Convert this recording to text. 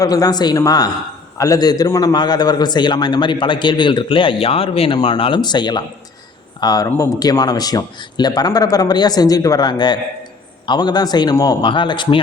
தான் செய்யணுமா அல்லது திருமணம் ஆகாதவர்கள் செய்யலாமா? இந்த மாதிரி பல கேள்விகள் இருக்கு இல்லையா? யார் வேணுமானாலும் செய்யலாம். ரொம்ப முக்கியமான விஷயம். இல்லை பரம்பரை பரம்பரையாக செஞ்சுக்கிட்டு வர்றாங்க, அவங்க தான் செய்யணுமோ? மகாலட்சுமி.